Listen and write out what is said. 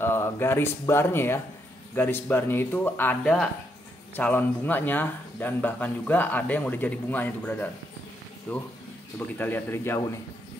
garis barnya ya. Garis barnya itu ada calon bunganya dan bahkan juga ada yang udah jadi bunganya tuh brother. Tuh, coba kita lihat dari jauh nih.